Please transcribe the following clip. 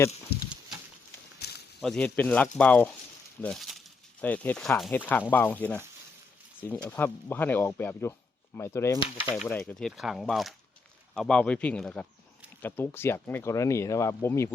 ว่าสิเฮ็ดเป็นหลักเบาเด้อ แต่เฮ็ดข้างเบาจั่งซี้นะ สิมีภาพบ่ทันได้ออกแบบอยู่ ไม้ตัวใดมันใช้บ่ได้ก็เฮ็ดข้างเบา เอาเบาไปพิงแล้วก็กระตุกเชือกในกรณีที่ว่าบ่มี